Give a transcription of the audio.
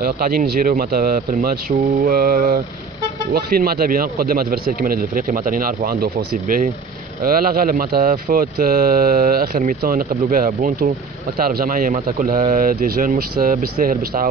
قاعدين نجيريو معناتها في الماتش و واقفين معناتها bien قدام adversaire كيما النادي الافريقي، معناتها اللي نعرفوا عنده offensif باهي. على غالب معناتها faute آخر mi-temps نقبلوا بها بونتو. ماك تعرف جمعية معناتها كلها des jeunes، مش بالساهل باش تعاود.